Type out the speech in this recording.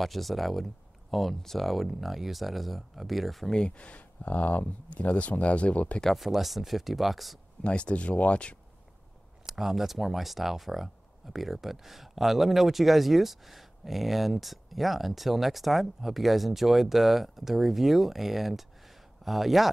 Watches that I would own, so I would not use that as a beater for me. You know, this one that I was able to pick up for less than 50 bucks, nice digital watch. That's more my style for a beater. But let me know what you guys use. And yeah, until next time, hope you guys enjoyed the review. And yeah.